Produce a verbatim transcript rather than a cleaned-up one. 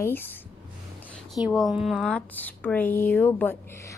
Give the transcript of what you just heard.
He will not spray you, but